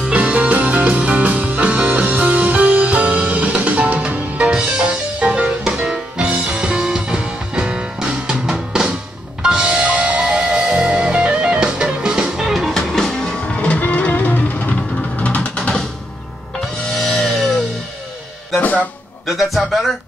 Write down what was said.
Does that sound better?